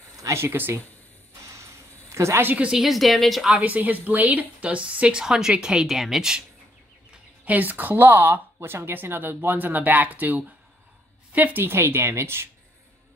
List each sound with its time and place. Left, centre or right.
0.3 s speech: right
1.5 s a sound: right
2.7 s speech: centre
3.5 s a woman's voice: right
5.2 s speech: centre
7.4 s speech: right
8.5 s speech: right
11.7 s speech: right